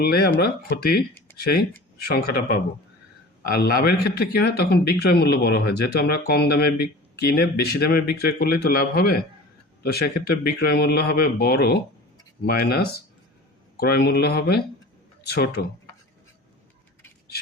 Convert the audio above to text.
করলে আমরা ক্ষতি সেই সংখ্যাটা পাবো। আর লাভের ক্ষেত্রে কি হয়, তখন বিক্রয় মূল্য বড় হয়, যেহেতু আমরা কম দামে কিনে বেশি দামে বিক্রয় করলেই তো লাভ হবে। তো সেক্ষেত্রে বিক্রয় মূল্য হবে বড় মাইনাস ক্রয় মূল্য হবে ছোট।